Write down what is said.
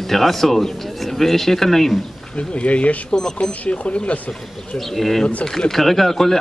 טרסות, ושיהיה כאן נעים. יש פה מקום שיכולים לעשות אותו. כרגע הכל.